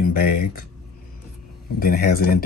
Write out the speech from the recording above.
Bag. Then it has it in.